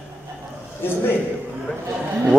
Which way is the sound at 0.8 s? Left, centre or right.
Left.